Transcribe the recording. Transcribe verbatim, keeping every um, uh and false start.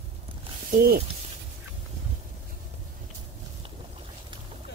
오.